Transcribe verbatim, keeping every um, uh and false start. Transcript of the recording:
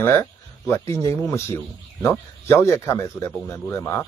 လဲသူကတည်ငြိမ်မှုမရှိဘူးနော်။ယောက်ယက်ခတ်မယ်ဆိုတဲ့ပုံစံမျိုးထဲမှာ။